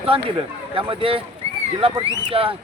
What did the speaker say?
प्रोत्साहन दिलं. त्यामध्ये जिल्हा परिषदेच्या.